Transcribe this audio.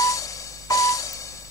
(no speech)